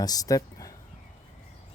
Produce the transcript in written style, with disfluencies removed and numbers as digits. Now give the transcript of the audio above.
Step.